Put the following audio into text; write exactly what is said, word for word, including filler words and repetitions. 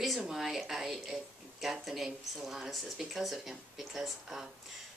The reason why I got the name Zelanus is because of him, because uh,